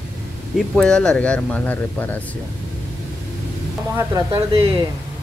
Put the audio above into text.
Y puede alargar más la reparación. Vamos a tratar de